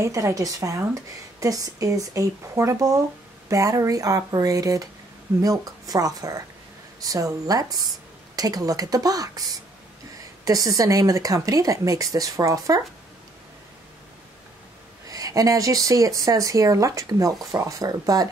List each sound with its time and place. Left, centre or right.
0.0 s speech: right
15.0 s speech: right